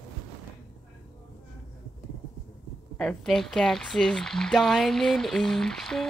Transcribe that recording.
Our pickaxe is diamond enchanted.